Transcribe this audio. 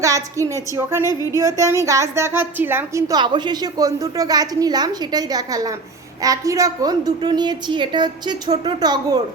গাছ কিনেছি। ওখানে ভিডিওতে আমি গাছ দেখাচ্ছিলাম, কিন্তু অবশেষে কোন দুটো গাছ নিলাম সেটাই দেখালাম। একই রকম দুটো নিয়েছি। এটা হচ্ছে ছোট টগর।